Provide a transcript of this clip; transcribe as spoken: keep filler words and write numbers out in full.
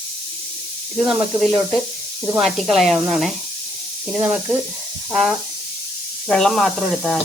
ഇത് നമുക്കിതിലോട്ട് ഇത് മാറ്റിക്കളയാവുന്നതാണ്. ഇനി നമുക്ക് ആ വെള്ളം മാത്രം എടുത്താൽ.